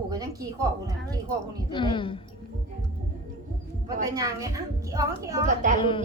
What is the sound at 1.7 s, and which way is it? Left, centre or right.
Speech, centre.